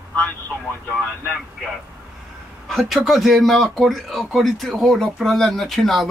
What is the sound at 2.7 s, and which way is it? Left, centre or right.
Speech, centre.